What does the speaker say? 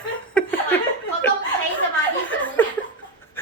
เขาต้องใช้สมาธิสูงเนี่ย